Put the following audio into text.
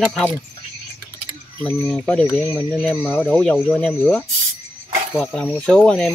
Nắp hông mình có điều kiện mình anh em mở đổ dầu vô anh em rửa, hoặc là một số anh em.